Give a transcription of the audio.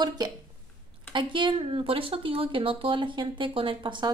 ¿Por qué? Aquí, por eso digo que no toda la gente con el pasado.